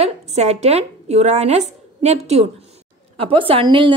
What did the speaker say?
Saturn, Uranus, Neptune. അപ്പോൾ സണ്ണിൽ